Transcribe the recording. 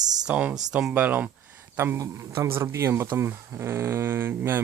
Z tą belą. Tam zrobiłem, bo tam miałem.